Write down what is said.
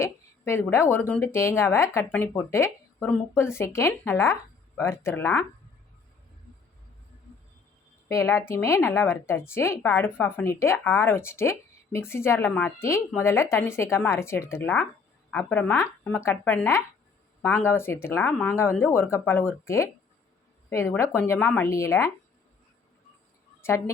இப்போ இது கூட ஒரு துண்டு தேங்காவை கட் பண்ணி போட்டு ஒரு 30 செகண்ட் நல்லா வறுத்துடலாம். இப்போ எல்லாத்தையுமே நல்லா வறுத்தாச்சு. இப்போ அடுப்பு ஆஃப் பண்ணிவிட்டு ஆற வச்சுட்டு மிக்சி ஜாரில் மாற்றி முதல்ல தண்ணி சேர்க்காம அரைச்சி எடுத்துக்கலாம். அப்புறமா நம்ம கட் பண்ண மாங்காவை சேர்த்துக்கலாம். மாங்காய் வந்து ஒரு கப் அளவு இருக்குது. இப்போ இது கூட கொஞ்சமாக மல்லி இலை, சட்னி.